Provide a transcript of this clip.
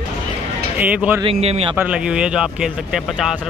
एक और ring game यहाँ पर लगी हुई है जो आप खेल सकते हैं। 50